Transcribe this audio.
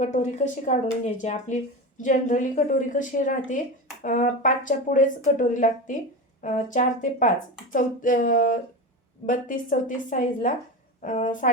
कटोरी कशी काढून घ्यायची? आपली जनरली कटोरी कशी राहते, 5च्या पुढेच कटोरी लागते, 4 ते 5, 32-34 साईजला.